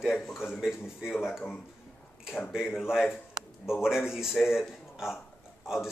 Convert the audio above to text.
That because it makes me feel like I'm kind of bigger than life. But whatever he said, I'll just.